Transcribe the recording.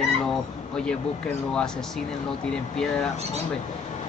Oye, búsquenlo, asesínenlo, tiren piedra, hombre.